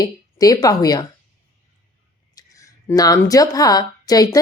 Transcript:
ते पाहूया. नामजप हा चैतन्य.